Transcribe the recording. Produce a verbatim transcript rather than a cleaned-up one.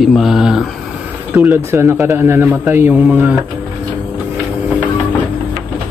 Ma tulad sa nakaraan na namatay yung mga.